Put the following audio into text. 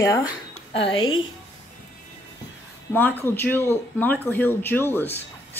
A Michael Hill Jewelers.